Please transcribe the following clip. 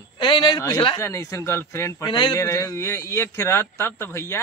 ए नहीं तो पूछला। ऐसन ऐसन गर्लफ्रेंड पटैले रहे ये एक रात तब तो भैया।